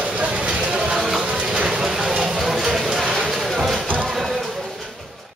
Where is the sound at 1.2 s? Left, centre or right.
Right.